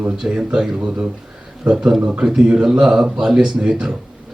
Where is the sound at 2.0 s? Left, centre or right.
Right.